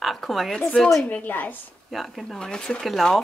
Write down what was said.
Ach, guck mal, jetzt wird... Das holen wir gleich. Ja, genau, jetzt wird gelaufen.